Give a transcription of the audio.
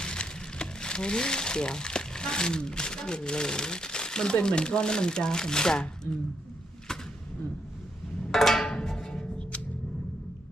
ใช้นิดเดียว อืม เห็นเลย มันเป็นเหมือนก้อนน้ำมันก๊าซอะนะ จ้ะ อืม